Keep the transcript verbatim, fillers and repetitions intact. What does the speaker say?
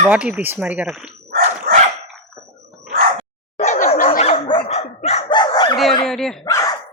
பாட்டில் piece மாதிரி கிடக்கு. அப்படியே அப்படியே அப்படியே.